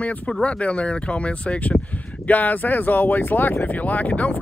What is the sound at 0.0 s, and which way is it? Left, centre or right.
Speech, centre.